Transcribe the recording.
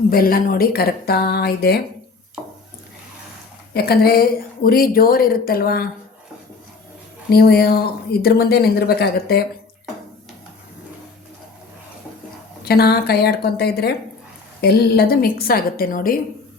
ಬೆಲ್ಲ ನೋಡಿ ಕರಗ್ತಾ ಇದೆ. ಯಾಕಂದರೆ ಉರಿ ಜೋರಿರುತ್ತಲ್ವ, ನೀವು ಇದ್ರ ಮುಂದೆ ನಿಂದಿರ್ಬೇಕಾಗತ್ತೆ. ಚೆನ್ನಾಗಿ ಕೈ ಆಡ್ಕೊತ ಇದ್ದರೆ ಎಲ್ಲದು ಮಿಕ್ಸ್ ಆಗುತ್ತೆ ನೋಡಿ.